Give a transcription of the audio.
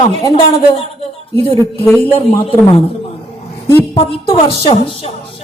എന്താണത്? ഇതൊരു ട്രെയിലർ മാത്രമാണ്. ഈ 10 വർഷം.